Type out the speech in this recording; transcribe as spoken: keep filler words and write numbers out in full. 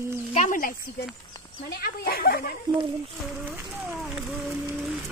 गाबोन लायसिगोन माने आबै।